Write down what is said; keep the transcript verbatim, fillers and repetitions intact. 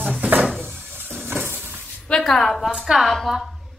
We kaa hapa, kaa hapa.